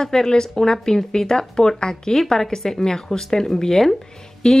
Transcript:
Hacerles una pincita por aquí para que se me ajusten bien. Y